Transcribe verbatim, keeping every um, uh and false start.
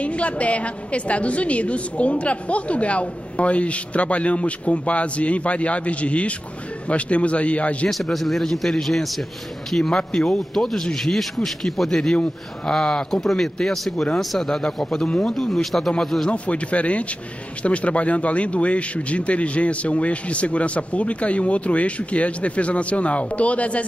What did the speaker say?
Inglaterra, Estados Unidos contra Portugal. Nós trabalhamos com base em variáveis de risco. Nós temos aí a Agência Brasileira de Inteligência, que mapeou todos os riscos que poderiam ah, comprometer a segurança da, da Copa do Mundo. No estado do Amazonas não foi diferente. Estamos trabalhando, além do eixo de inteligência, um eixo de segurança pública e um outro eixo que é de defesa nacional. Todas as